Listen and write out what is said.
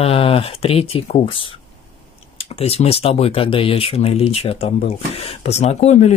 Третий курс. То есть мы с тобой, когда я еще на Ильича там был, познакомились.